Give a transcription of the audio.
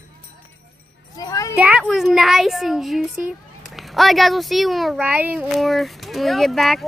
That was nice and juicy. All right, guys, we'll see you when we're riding or when we get back.